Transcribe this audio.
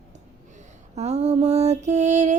আমাকে।